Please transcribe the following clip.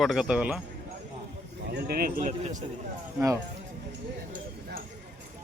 పట్టుకొస్తావు? బాగుంటేనే ఎద్దులు ఎత్తుకొస్తుంది.